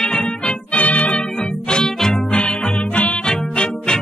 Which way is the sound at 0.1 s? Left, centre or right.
Left.